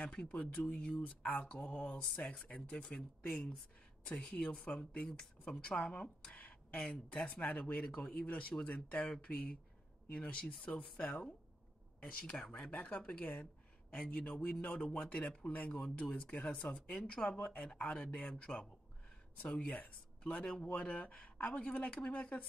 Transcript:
And people do use alcohol, sex, and different things to heal from things, from trauma. And that's not a way to go. Even though she was in therapy, you know, she still fell and she got right back up again. And, you know, we know the one thing that Puleng gonna do is get herself in trouble and out of damn trouble. So, yes, Blood and Water, I would give it like maybe like a